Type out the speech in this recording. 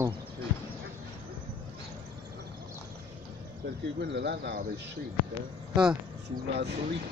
Sì. Perché quella la nave scende su una slitta.